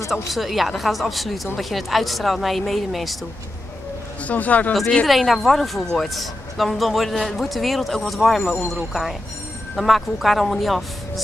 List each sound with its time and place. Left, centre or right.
0.3 s a woman's voice: centre
4.2 s speech: left
5.0 s a woman's voice: centre
9.8 s a woman's voice: centre